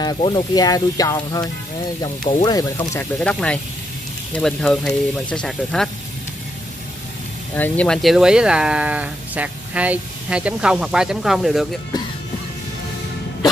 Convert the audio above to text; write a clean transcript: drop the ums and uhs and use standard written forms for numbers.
Của Nokia đuôi tròn thôi, dòng cũ đó thì mình không sạc được cái đốc này, nhưng bình thường thì mình sẽ sạc được hết. Nhưng mà anh chị lưu ý là sạc 2.0 hoặc 3.0 đều được.